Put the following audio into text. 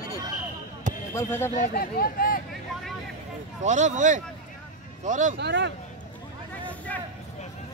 बल फैजा प्लेयर खेल रही है। सौरभ ओए सौरभ। सौरभ।